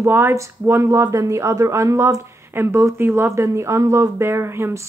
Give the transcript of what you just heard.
Wives, one loved and the other unloved, and both the loved and the unloved bear him